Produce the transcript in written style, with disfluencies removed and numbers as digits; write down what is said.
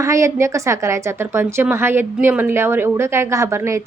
महायज्ञ कसा करायचा? तर पंचमहायज्ञ म्हणल्यावर एवढं काय घाबरण्या.